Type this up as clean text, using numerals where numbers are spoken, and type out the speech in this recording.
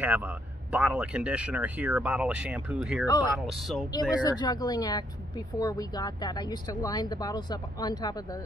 Have a bottle of conditioner here, a bottle of shampoo here, a bottle of soap there. It was a juggling act before we got that. I used to line the bottles up on top of the